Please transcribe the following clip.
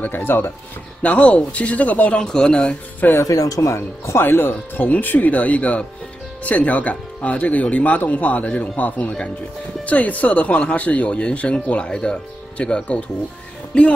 的改造的。然后其实这个包装盒呢，非常非常充满快乐童趣的一个线条感啊，这个有08动画的这种画风的感觉。这一侧的话呢，它是有延伸过来的这个构图。另外。